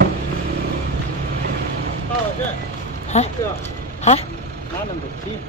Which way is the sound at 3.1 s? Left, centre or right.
Left.